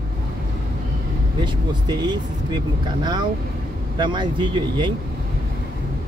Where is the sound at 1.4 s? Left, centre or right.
Centre.